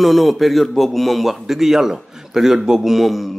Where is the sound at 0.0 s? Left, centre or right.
Centre.